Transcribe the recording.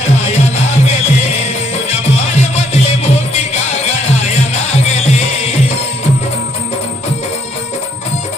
गळाया लागले, तुझ्या माळेमधले मोती का गळाया लागले.